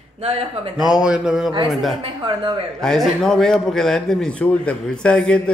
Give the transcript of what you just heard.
No veo los comentarios. No, yo no veo los comentarios. A veces es mejor no verlos. A veces no veo porque la gente me insulta. Porque ¿sabes qué?